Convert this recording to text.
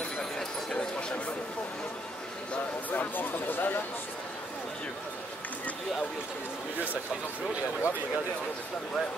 Là, là. Au milieu. Au milieu, ah oui, ok. Au milieu, ça crame toujours, et à droite, regarde, il y a toujours des flammes. Ouais.